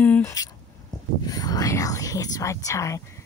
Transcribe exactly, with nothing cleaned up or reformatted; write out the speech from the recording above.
Finally, it's my time.